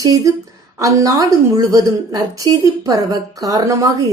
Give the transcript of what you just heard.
செய்து அந்நாடு முழுவதும் நற்செய்தி பரவ காரணமாக.